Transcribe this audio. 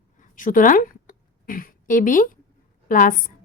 সুতরাং AB plus.